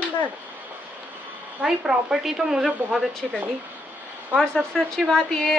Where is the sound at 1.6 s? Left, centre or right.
Centre.